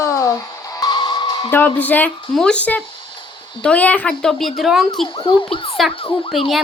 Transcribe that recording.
Dobrze, muszę dojechać do Biedronki, kupić zakupy. Miałem